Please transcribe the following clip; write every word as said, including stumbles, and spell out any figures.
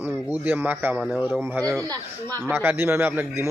গু দিয়ে মাখা, মানে ওইরকম ভাবে মাখা ডিম আমি আপনাকে দিব।